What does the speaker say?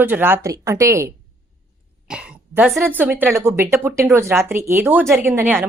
రోజు రాత్రి అంటే దశరథ్ సుమిత్రలకు బిడ్డ పుట్టినరోజు రాత్రి ఏదో జరిగిందని.